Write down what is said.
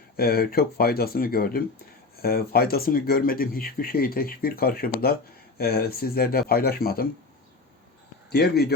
Çok faydasını gördüm. Faydasını görmediğim hiçbir şeyi de hiçbir karışımı da sizlerle paylaşmadım. Diğer video.